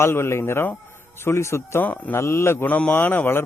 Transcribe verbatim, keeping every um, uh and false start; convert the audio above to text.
பால் வெள்ளை நிறம், சுழி சுத்தம், நல்ல குணமான வளர்ப்பு.